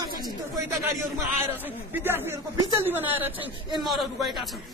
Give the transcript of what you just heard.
Toyota गाडीहरूमा आएर चाहिँ विद्यार्थीहरूको बिचल्ली बनाएर चाहिँ एनमरहरू गएका छन्।